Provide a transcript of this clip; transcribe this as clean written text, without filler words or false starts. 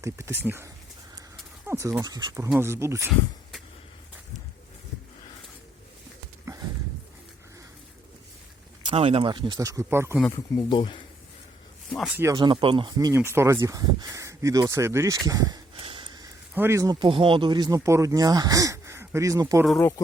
Та й піти сніг. Ну, це знову ж таки, якщо прогнози збудуться. А ми йдемо верхньою стежкою парку напрямку Молдови. У нас є вже, напевно, мінімум 100 разів відео цієї доріжки. В різну погоду, в різну пору дня, в різну пору року.